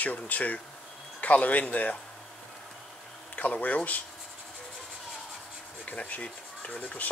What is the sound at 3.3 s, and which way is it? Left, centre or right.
Speech, left.